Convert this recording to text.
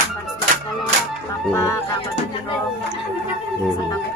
Panas banget kolot, kelapa, kelapa jeruk.